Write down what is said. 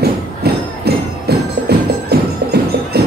(no speech)